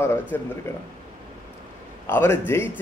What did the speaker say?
அவரை வச்சிருந்துருக்கணும். அவரை ஜெயிச்சு.